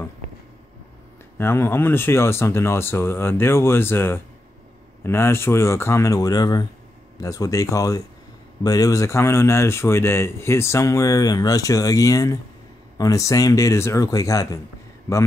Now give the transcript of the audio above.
Now I'm going to show y'all something also. There was an asteroid or a comet or whatever. That's what they call it. But it was a comet or an asteroid that hit somewhere in Russia again on the same day this earthquake happened. But I'm